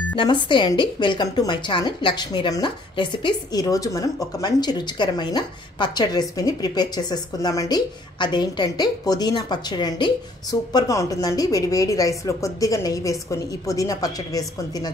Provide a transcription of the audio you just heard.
నమస్తే అండి, welcome to my channel Lakshmi Ramana recipes. ఈరోజు మనం ఒక మంచి రుచికరమైన పచ్చడి రెసిపీని ప్రిపేర్ చేసేసుకుందామండి. అదేంటంటే పుదీనా పచ్చడి అండి. సూపర్గా ఉంటుందండి. వేడివేడి రైస్లో కొద్దిగా నెయ్యి వేసుకొని ఈ పుదీనా పచ్చడి వేసుకొని తిన్న.